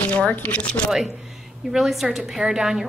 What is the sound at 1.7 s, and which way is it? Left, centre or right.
A woman's voice, centre.